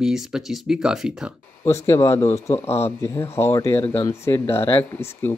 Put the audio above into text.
20-25 भी काफ़ी था। उसके बाद दोस्तों आप जो है hot air gun से डायरेक्ट इसके।